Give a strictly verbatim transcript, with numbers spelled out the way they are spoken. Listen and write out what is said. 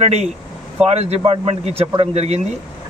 Already forest డిపార్ట్మెంట్కి చెప్పడం జరిగింది.